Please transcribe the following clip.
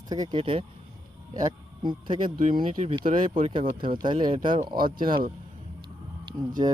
থেকে কেটে 1 থেকে 2 মিনিটের ভিতরে পরীক্ষা করতে হবে, তাইলে এটার অরিজিনাল যে।